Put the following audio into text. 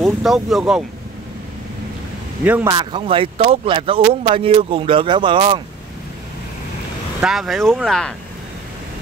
Uống tốt vô cùng. Nhưng mà không phải tốt là ta uống bao nhiêu cũng được đâu bà con. Ta phải uống là.